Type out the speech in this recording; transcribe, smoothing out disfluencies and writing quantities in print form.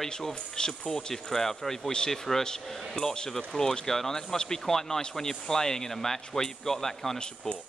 Sort of supportive crowd, very vociferous, lots of applause going on. That must be quite nice when you're playing in a match where you've got that kind of support.